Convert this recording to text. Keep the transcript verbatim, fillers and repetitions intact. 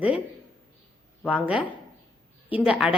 வாங்க இந்த அடை.